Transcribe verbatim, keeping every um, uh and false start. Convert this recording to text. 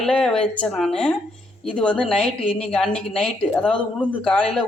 வச்சேன் நான். இது வந்து நைட்டு, இன்றைக்கி அன்றைக்கி நைட்டு, அதாவது உளுந்து காலையில்.